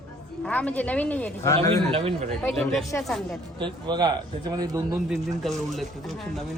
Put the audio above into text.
हा, म्हणजे नवीन आहे. नवीन नवीन व्हरायटी. पैठणीपेक्षा चांगल्या आहेत. बघा, त्याच्यामध्ये दोन दोन तीन तीन कलर उरले, त्याच्यापेक्षा नवीन.